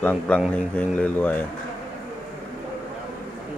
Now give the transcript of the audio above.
ปังๆเฮงๆรวยๆ